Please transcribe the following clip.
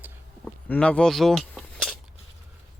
Nawozu.